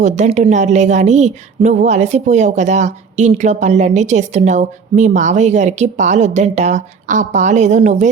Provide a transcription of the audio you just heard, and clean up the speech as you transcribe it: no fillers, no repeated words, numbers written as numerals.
వద్దంటున్నారులే గాని నువ్వు అలసిపోయావు కదా, ఇంట్లో పనులన్నీ చేస్తున్నావు. మీ మావయ్య గారికి పాలు వద్దంట, ఆ పాలేదో నువ్వే.